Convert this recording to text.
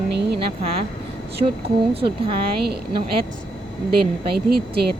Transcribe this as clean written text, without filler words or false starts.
นี้นะคะ ชุดโค้งสุดท้ายน้องแอดเด่นไปที่7